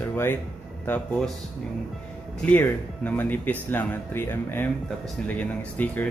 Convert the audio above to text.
White. Tapos yung clear na manipis lang at 3 mm. Tapos nilagyan ng sticker.